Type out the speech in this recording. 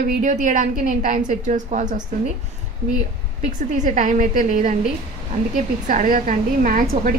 Video తీయడానికి నేను time set చేసుకోవాల్సి వస్తుంది. పిక్స్ తీసే టైం అయితే లేదండి, అందుకే పిక్స్ అడగకండి. మ్యాక్స్ ఒకటి.